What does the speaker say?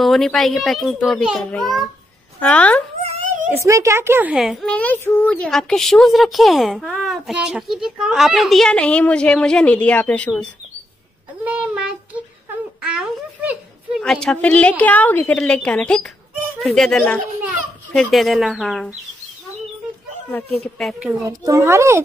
हो नहीं पाएगी पैकिंग, तो अभी कर रही हूँ। हाँ, इसमें क्या क्या है? मेरे शूज। आपके शूज रखे हैं? हाँ। अच्छा, आपने दिया नहीं मुझे, मुझे नहीं दिया आपने शूज। मैं माँ की हम आऊंगी फिर। अच्छा, फिर लेके आओगी, फिर लेके आना, ठीक? फिर दे देना, फिर दे देना। हाँ, बाकी की पैकिंग तुम्हारे।